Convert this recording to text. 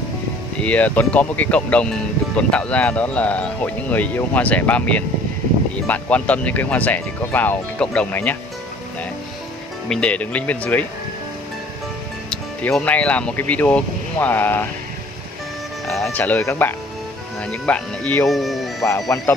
Thì Tuấn có một cái cộng đồng được Tuấn tạo ra, đó là hội những người yêu hoa dẻ ba miền. Thì bạn quan tâm đến cây hoa dẻ thì có vào cái cộng đồng này nhé. Đấy. Mình để đường link bên dưới. Thì hôm nay là một cái video cũng là trả lời các bạn, những bạn yêu và quan tâm.